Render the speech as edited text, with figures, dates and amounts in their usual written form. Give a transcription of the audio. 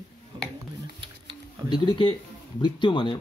ডিগ্রিকে বৃত্তীয় মানে।